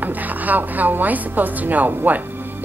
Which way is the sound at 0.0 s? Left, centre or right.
Right.